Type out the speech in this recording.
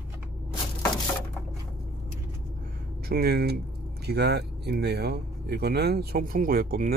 충전기가 있네요. 이거는 송풍구에 꼽는.